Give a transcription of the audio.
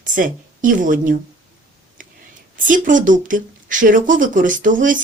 С і водню. Ці продукти широко використовуються.